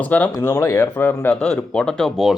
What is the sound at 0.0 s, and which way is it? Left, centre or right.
Speech, centre.